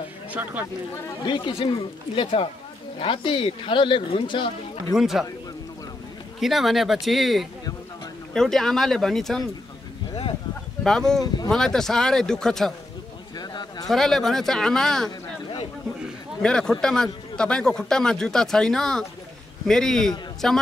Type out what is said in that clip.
दुई किसिमले छ। हात्ती ठाडोले रुन्छ। किन भनेपछि एउटी आमाले भनिछन्, बाबु मलाई त साह्रै दुःख छ। छोराले भनेछ, आमा मेरा खुट्टामा, तपाईँको खुट्टामा जुत्ता छैन, मेरी चमडी।